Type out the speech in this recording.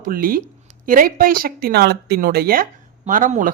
புள்ளி இரைப்பை சக்தி நாளத்தினுடைய மரமூல.